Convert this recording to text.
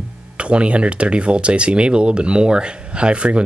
130 volts AC, maybe a little bit more high frequency.